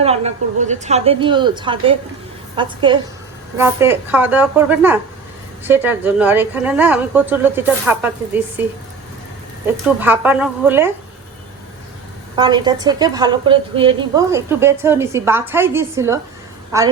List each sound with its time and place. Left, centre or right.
0.0 s a woman's voice: centre
9.8 s a woman's voice: centre
12.4 s a woman's voice: centre